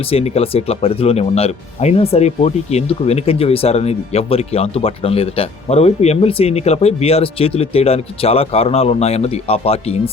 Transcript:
ఎన్నికల సీట్ల పరిధిలోనే ఉన్నారు. అయినా సరే పోటీకి ఎందుకు వెనుకంజ వేశారనేది ఎవ్వరికీ అంతుబట్టడం లేదట. మరోవైపు ఎమ్మెల్సీ ఎన్నికలపై బీఆర్ఎస్ చేతులెత్తేయడానికి చాలా కారణాలున్నాయన్నది ఆ పార్టీ.